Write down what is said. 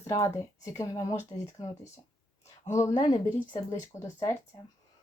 Зради, з якими ви можете зіткнутися. Головне, не беріть все близько до серця.